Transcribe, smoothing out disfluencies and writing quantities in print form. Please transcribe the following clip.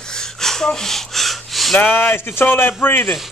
Nice. Control that breathing.